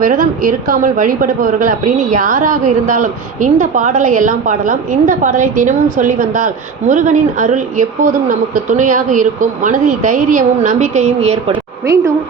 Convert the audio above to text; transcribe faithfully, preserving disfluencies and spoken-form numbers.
விரதம் இருக்காமல் வழிபடுபவர்கள் அப்படின்னு யாராக இருந்தாலும் இந்த பாடலை எல்லாம் பாடலாம். இந்த பாடலை தினமும் சொல்லி வந்தால் முருகனின் அருள் எப்போதும் நமக்கு துணையாக இருக்கும். மனதில் தைரியமும் நம்பிக்கையும் ஏற்படும். மீண்டும்.